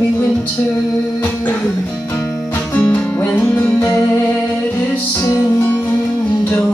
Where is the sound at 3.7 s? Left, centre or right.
Left.